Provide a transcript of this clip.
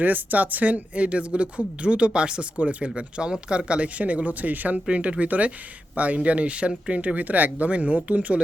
Dress চাচ্ছেন, এই ড্রেসগুলো খুব দ্রুত পারচেস করে ফেলবেন। চমৎকার কালেকশন। এগুলো হচ্ছে ঈশান প্রিন্টের ভিতরে বা ইন্ডিয়ান ঈশান প্রিন্টের ভিতরে একদমই নতুন চলে।